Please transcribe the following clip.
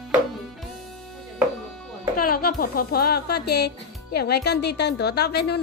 Koj los koj phom phom phom koj ces yam ua koj nti tau ntuav tau peb hnub.